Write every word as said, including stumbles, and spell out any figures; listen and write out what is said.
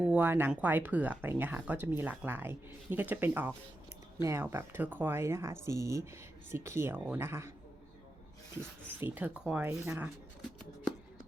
วัวหนังควายเผือกอะไรเงี้ยค่ะ ก็จะมีหลากหลาย นี่ก็จะเป็นออก แนวแบบ turquoise นะคะ สีสีเขียวนะคะ สีสี turquoise นะคะ